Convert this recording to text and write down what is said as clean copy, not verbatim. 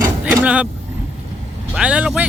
เต็มแล้วครับ ไปแล้วลงไป